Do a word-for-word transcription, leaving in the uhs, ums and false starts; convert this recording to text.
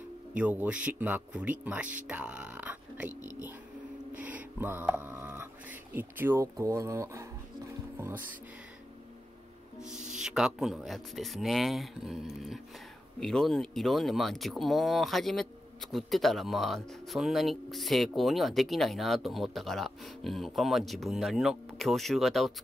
汚しまくりました。はい。まあ、一応この、この四角のやつですね。うん。いろん、いろんな、まあ、自己、もう初め作ってたら、まあ、そんなに成功にはできないなと思ったから、うん、これはまあ自分なりの教習型を作